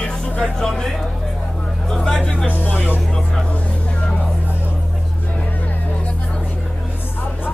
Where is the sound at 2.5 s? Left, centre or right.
Left.